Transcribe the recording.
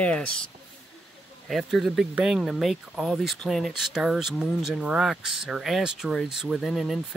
Gas after the Big Bang to make all these planets, stars, moons, and rocks, or asteroids within an infinite.